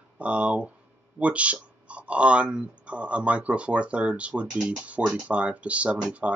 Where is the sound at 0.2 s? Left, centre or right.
Centre.